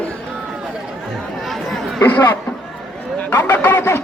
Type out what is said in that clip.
Israt comeback করার চেষ্টা।